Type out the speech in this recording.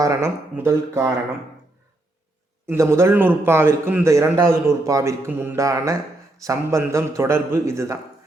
காரணம், முதல் காரணம். இந்த முதல் நூற்பாவிற்கும் இந்த இரண்டாவது நூற்பாவிற்கும் உண்டான சம்பந்தம், தொடர்பு இதுதான்.